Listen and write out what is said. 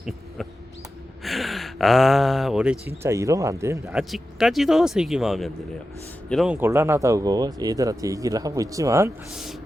아, 올해 진짜 이러면 안 되는데 아직까지도 색이 마음에 안 드네요. 이러면 곤란하다고 얘들한테 얘기를 하고 있지만.